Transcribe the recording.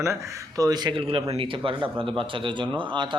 না। তো ওই সাইকেলগুলো আপনারা নিতে পারেন আপনাদের বাচ্চাদের জন্য। আর।